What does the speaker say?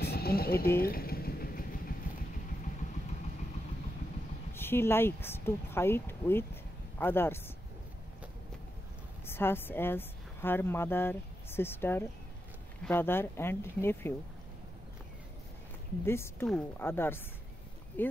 In a day. She likes to fight with others, such as her mother, sister, brother and nephew. These two others.